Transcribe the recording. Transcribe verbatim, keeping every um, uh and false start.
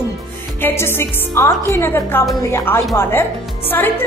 H six R K Nagar காவல் நிலைய ஆய்வாளர் சரித்திர.